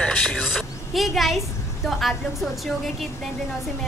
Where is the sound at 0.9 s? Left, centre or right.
Centre.